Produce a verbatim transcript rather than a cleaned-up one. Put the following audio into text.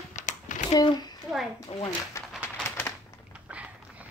Two, One. one.